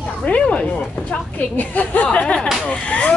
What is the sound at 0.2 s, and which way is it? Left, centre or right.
Speech, left.